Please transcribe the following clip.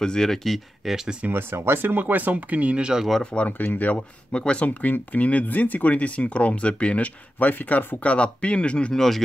Fazer aqui esta simulação. Vai ser uma coleção pequenina, já agora, falar um bocadinho dela, uma coleção pequenina, 245 cromos apenas, vai ficar focada apenas nos melhores.